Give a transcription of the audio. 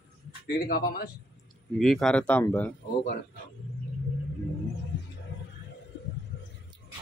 Piknik apa, Mas? Nggih, karet tambal. Oh, karet tambal.